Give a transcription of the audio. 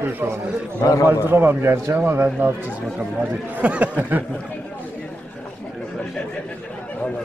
Normal duramam gerçi ama ben ne yapacağız bakalım hadi.